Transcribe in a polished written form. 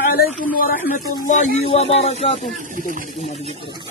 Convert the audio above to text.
Alaikum wa rahmatullahi wa barakatuhu.